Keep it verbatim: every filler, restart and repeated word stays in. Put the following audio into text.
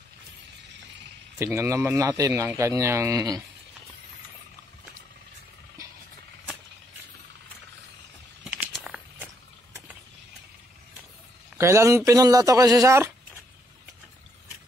Tingnan naman natin ang kanyang Kailan pinunla to kay Cesar?